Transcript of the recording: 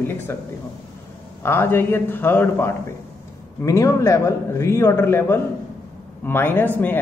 लिख सकते हो। आ जाइए थर्ड पार्ट पे, minimum level reorder level minus में।